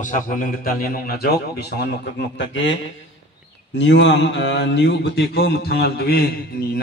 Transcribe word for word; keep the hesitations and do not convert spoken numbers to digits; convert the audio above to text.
Sabuneng gitalni noknajok bisongan nokrik noktake new new butiko mithangal dui nina.